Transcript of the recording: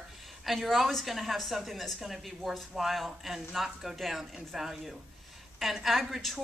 And you're always going to have something that's going to be worthwhile and not go down in value. And agritourism.